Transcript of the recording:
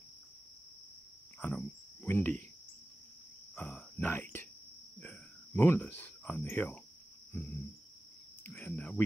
On a windy night, moonless on the hill. Mm-hmm. And we